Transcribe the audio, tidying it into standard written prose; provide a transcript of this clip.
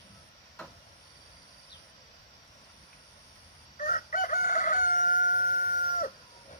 (no speech)